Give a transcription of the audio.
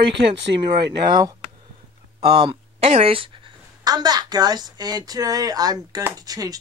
You can't see me right now. Anyways, I'm back, guys, and today I'm going to change